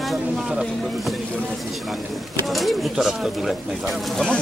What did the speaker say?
Bu tarafında dur seni görmesi için annenin. Bu tarafta dur hep mezarlık, tamam mı?